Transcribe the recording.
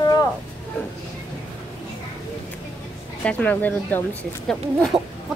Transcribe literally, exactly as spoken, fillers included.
That's my little dumb sister.